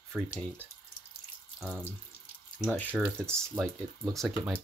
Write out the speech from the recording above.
Free paint. I'm not sure if it's like, it looks like it might